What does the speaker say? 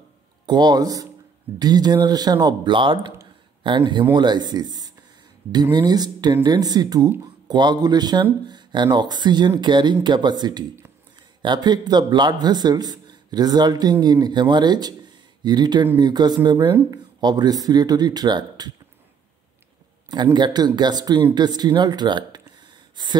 Cause degeneration of blood and hemolysis, diminished tendency to coagulation and oxygen carrying capacity, affect the blood vessels resulting in hemorrhage, irritant mucous membrane of respiratory tract and gastrointestinal tract.